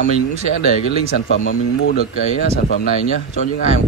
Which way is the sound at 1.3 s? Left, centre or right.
Left.